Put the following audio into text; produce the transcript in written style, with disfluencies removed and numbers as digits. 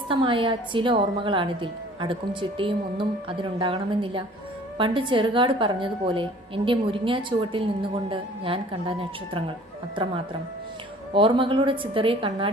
വ്യത്യസ്തമായ ചില ഓർമ്മകളാണിതിൽ. അടുക്കും ചിട്ടയും ഒന്നും അതിനുണ്ടാകണമെന്നില്ല. പണ്ട് ചെറുകാട് പറഞ്ഞതുപോലെ എന്റെ മുരിങ്ങാ ചുവട്ടിൽ നിന്നുകൊണ്ട് ഞാൻ കണ്ട നക്ഷത്രങ്ങൾ, അത്രമാത്രം. ഓർമ്മകളുടെ ചിതറിയ കണ്ണാടി.